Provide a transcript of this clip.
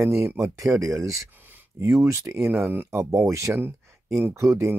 Many materials used in an abortion, including